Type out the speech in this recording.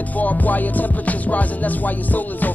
Barbed wire, temperatures rising, that's why your soul is on.